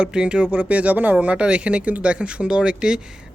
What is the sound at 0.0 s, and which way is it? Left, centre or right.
Speech, centre.